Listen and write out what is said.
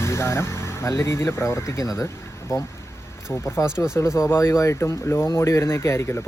സംവിധാനം നല്ല രീതിയിൽ പ്രവർത്തിക്കുന്നത്. അപ്പം സൂപ്പർ ഫാസ്റ്റ് ബസ്സുകൾ സ്വാഭാവികമായിട്ടും ലോങ് ഓടി വരുന്നതൊക്കെ ആയിരിക്കുമല്ലോ.